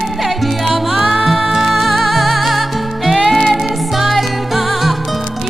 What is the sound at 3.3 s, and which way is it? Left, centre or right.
Music, centre.